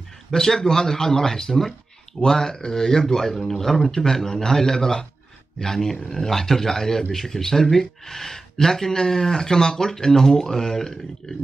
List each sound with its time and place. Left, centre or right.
0.3 s a man's voice: centre